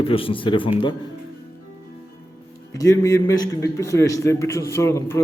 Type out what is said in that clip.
Yapıyorsunuz telefonda. 20-25 günlük bir süreçte bütün sorunun